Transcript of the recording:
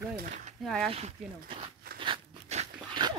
Ya ya shi kenan.